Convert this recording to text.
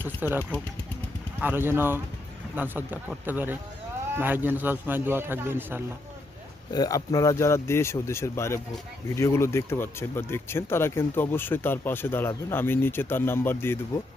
সুস্থ রাখুক, আরও যেন দান সদকা করতে পারে। ভাইয়ের জন্য সবসময় দোয়া থাকবে ইনশাল্লাহ। আপনারা যারা দেশ ও দেশের বাইরে ভিডিওগুলো দেখতে পাচ্ছেন বা দেখছেন, তারা কিন্তু অবশ্যই তার পাশে দাঁড়াবেন। আমি নিচে তার নাম্বার দিয়ে দেবো।